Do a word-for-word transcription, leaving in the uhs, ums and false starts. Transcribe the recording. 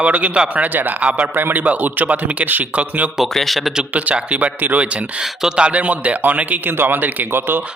আবারও কিন্তু আপনারা যারা আপার প্রাইমারি বা উচ্চ প্রাথমিকের শিক্ষক নিয়োগ প্রক্রিয়ার সাথে যুক্ত চাকরি প্রার্থী রয়েছেন, তো তাদের মধ্যে অনেকেই কিন্তু আমাদেরকে গত